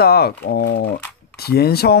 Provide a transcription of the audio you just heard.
딱 디엔성.